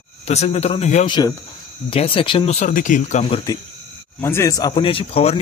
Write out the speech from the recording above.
तसेच मित्रांनो, हे औषध गॅस ॲक्शननुसार देखील काम करते. म्हणजेच आपण याची फवारणी.